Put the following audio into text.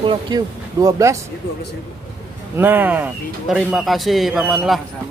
Q 12? 12.000. Nah, terima kasih paman lah.